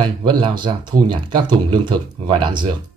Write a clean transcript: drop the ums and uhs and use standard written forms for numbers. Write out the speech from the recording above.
Vẫn lao ra thu nhặt các thùng lương thực và đạn dược.